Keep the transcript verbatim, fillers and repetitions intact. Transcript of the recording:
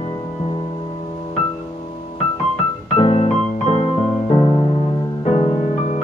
(no speech)